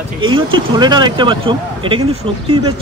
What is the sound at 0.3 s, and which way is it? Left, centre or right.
Speech, centre.